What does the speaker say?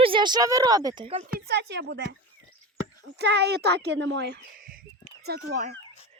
Друзі, а що ви робите? Компенсація буде. Це і так і не моє. Це твоє.